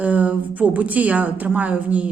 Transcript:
В побуті я тримаю в ній.